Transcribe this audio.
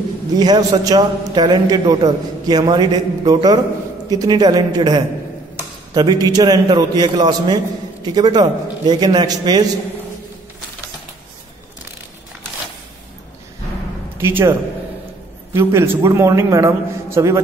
We have such a talented daughter, कि हमारी daughter कितनी टैलेंटेड है। तभी टीचर एंटर होती है क्लास में, ठीक है बेटा। लेकिन next page, teacher pupils, good morning madam. सभी।